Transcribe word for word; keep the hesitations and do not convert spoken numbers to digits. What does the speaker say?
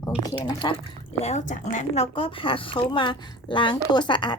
โอเคนะคะ แล้วจากนั้นเราก็พาเขามาล้างตัวสะอาด